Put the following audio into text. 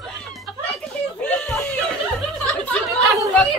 Так.